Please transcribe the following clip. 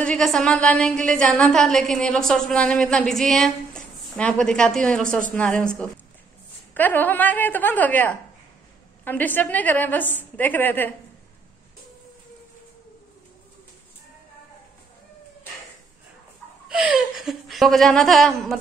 का सामान लाने के लिए जाना था, लेकिन ये लोग शॉर्ट्स बनाने में इतना बिजी हैं। मैं आपको दिखाती हूँ, ये लोग शॉर्ट्स बना रहे हैं उसको। करो, हम आ गए तो बंद हो गया, हम डिस्टर्ब नहीं कर रहे हैं, बस देख रहे थे। लोग जाना था।